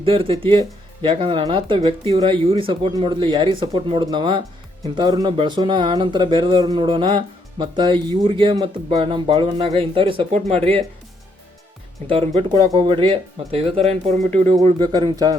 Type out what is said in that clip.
ಇದ್ದೇ ಇರ್ತೈತಿ. ಯಾಕಂದ್ರೆ ಅನಾಥ ವ್ಯಕ್ತಿ ಇವ್ರ, ಇವ್ರಿಗೆ ಸಪೋರ್ಟ್ ಮಾಡೋದ್ಲ ಯಾರಿಗೆ ಸಪೋರ್ಟ್ ಮಾಡೋದು ನಾವು? ಇಂಥವ್ರನ್ನ ಬೆಳೆಸೋಣ, ಆನಂತರ ಬೇರೆದವ್ರನ್ನ ನೋಡೋಣ. ಮತ್ತು ಇವ್ರಿಗೆ ಮತ್ತು ನಮ್ಮ ಬಾಳುವಣ್ಣಾಗ ಇಂಥವ್ರಿಗೆ ಸಪೋರ್ಟ್ ಮಾಡಿರಿ, ಇಂಥವ್ರನ್ನ ಬಿಟ್ಟು ಕೊಡಕ್ಕೆ ಹೋಗ್ಬೇಡ್ರಿ. ಮತ್ತು ಇದೇ ಥರ ಇನ್ಫಾರ್ಮೇಟಿವ್ ವಿಡಿಯೋಗಳು ಬೇಕಾದ್ರೆ ನಿಮ್ಮ.